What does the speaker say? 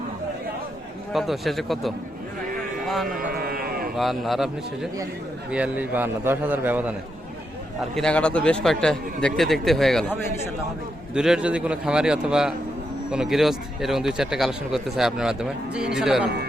কত শেষে কত? 52। আর আপনি শেষে? 42, 52, 10,000 ব্যবধানে। আর কেনাকাটা তো বেশ কয়েকটা দেখতে দেখতে হয়ে গেল। হবে ইনশাল্লাহ, হবে। দূরের যদি কোনো খামারি অথবা কোনো গৃহস্থ এরকম দুই চারটা কালেকশন করতে চায় আপনার মাধ্যমে দিতে পারবেন?